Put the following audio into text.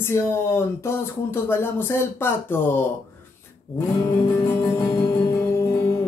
Todos juntos bailamos el pato.